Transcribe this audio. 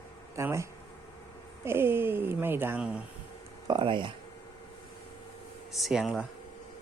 ดังไหม เอ้ยไม่ดัง เพราะอะไรอ่ะ เสียงเหรอ?